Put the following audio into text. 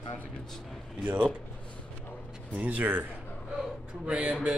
Kinds of good stuff. Yep. These are Karambit.